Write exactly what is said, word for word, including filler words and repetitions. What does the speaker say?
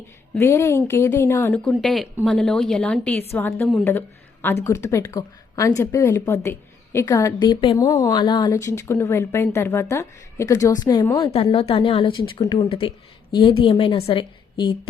వేరే ఇంకేదైనా అనుకుంటే మనలో ఎలాంటి స్వార్థం ఉండదు, అది గుర్తుపెట్టుకో అని చెప్పి వెళ్ళిపోద్ది. ఇక దీపేమో అలా ఆలోచించుకుంటూ వెళ్ళిపోయిన తర్వాత ఇక జ్యోత్స్న ఏమో తనలో తానే ఆలోచించుకుంటూ ఉంటుంది, ఏది ఏమైనా సరే ఈ.